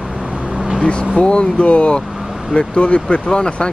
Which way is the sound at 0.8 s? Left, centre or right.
Left.